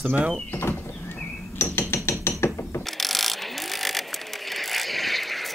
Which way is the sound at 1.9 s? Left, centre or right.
Left.